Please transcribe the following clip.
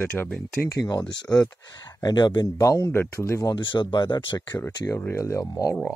That you have been thinking on this earth and you have been bounded to live on this earth by that security, you're really a moron.